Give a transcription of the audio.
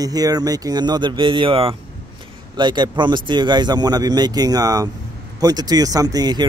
Here making another video. Like I promised to you guys, I'm gonna be making pointed to you something here.